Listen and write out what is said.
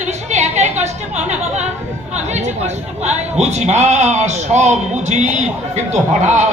তুমি শুধু একাই কষ্ট পাও না বাবা, আমিও যে কষ্ট পাই। বুঝি মা, সব বুঝি, কিন্তু হঠাৎ।